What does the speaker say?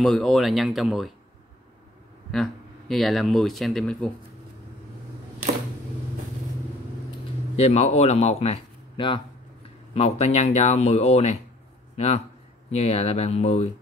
10 ô là nhân cho 10. Ha, như vậy là 10 cm vuông. Vậy mẫu ô là 1 này, đúng không? 1 ta nhân cho 10 ô này, đúng không? Như vậy là bằng 10.